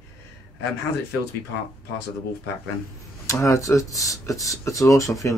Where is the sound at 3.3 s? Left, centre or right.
Left.